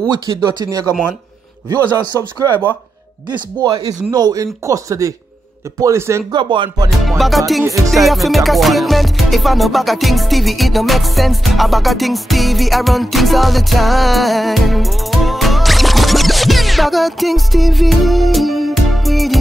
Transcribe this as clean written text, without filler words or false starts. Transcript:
Wicked dirty nigga, man. Viewers and subscriber, this boy is now in custody. The police ain't grab on pon him, man. Bag of things, they have to make a statement. If I know Bagga Tingz TV, it no make sense. A Bag of Things TV, I run things all the time. Bagga Things TV.